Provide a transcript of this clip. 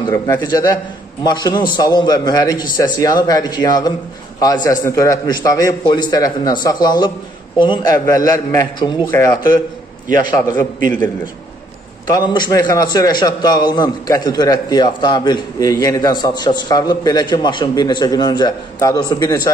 Yandırıb. Nəticədə maşının salon və mühərrik hissəsi yanıb, hər iki yanğın hadisəsini törətmiş Tağıyev polis tərəfindən saxlanılıb, onun əvvəllər məhkumluq həyatı yaşadığı bildirilir. Tanınmış meyxanaçı Rəşad Dağlının qətl törətdiyi avtomobil yenidən satışa çıxarılıb. Belə ki, maşın bir neçə gün öncə, daha doğrusu bir neçə